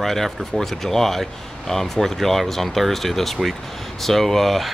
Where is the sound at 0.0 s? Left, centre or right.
Centre.